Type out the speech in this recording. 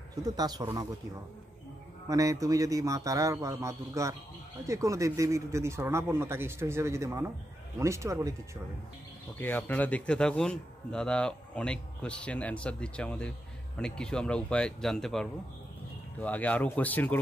শুধু তার শরণাগতি হওয়া। মানে তুমি যদি মা তারার বা মা দুর্গার বা যে কোনো দেবদেবীর যদি শরণাপন্ন, তাকে ইষ্ট হিসেবে যদি মানো, অনিষ্ট আর বলে কিচ্ছু হবে না। ওকে, আপনারা দেখতে থাকুন, দাদা অনেক কোশ্চেন অ্যান্সার দিচ্ছে আমাদের, অনেক কিছু আমরা উপায় জানতে পারবো। তো আগে আরও কোশ্চেন করবো।